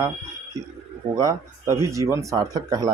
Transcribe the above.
होगा, तभी जीवन सार्थक कहलाएगा।